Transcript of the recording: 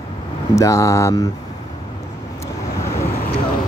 Da.